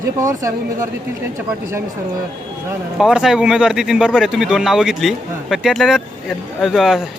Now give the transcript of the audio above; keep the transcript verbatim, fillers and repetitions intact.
जे पवार साहेब उमेदवार देतील त्यांच्या पाठीशी आम्ही सर्व राहणार. पवार साहेब उमेदवार देतील, बरोबर आहे. तुम्ही दोन नावं घेतली, पण त्यातल्या त्यात अ, अ,